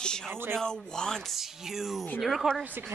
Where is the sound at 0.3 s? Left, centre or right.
Right.